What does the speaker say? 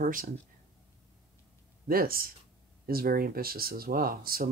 Person. This is very ambitious as well. So.